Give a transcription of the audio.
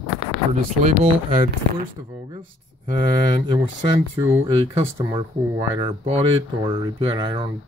For this label at 1st of August, and it was sent to a customer who either bought it or repaired. I don't